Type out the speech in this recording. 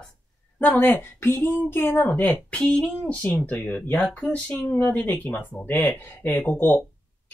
なので、ピリン系なので、ピリン疹という薬疹が出てきますので、ここ、